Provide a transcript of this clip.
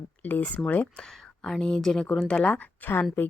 लेसमुळे आणि जेणेकरून त्याला छानपैकी.